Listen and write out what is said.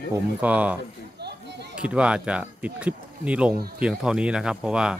ผมก็ คิดว่าจะปิดคลิปนี้ลงเพียงเท่านี้นะครับ เพราะว่า